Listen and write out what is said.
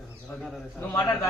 నువ్వు మాట్లాడతా.